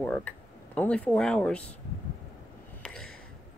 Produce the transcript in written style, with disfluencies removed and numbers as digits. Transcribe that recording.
Work. Only 4 hours.